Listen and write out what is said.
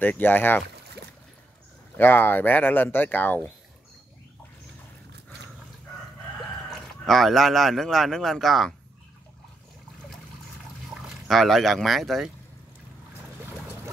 Tuyệt vời không? Rồi bé đã lên tới cầu. Rồi lên lên, đứng lên, đứng lên con. Rồi lại gần máy tí.